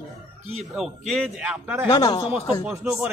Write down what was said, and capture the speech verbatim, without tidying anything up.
কি ও, কে আপনারা না, না, এমন সমস্ত প্রশ্ন করেন।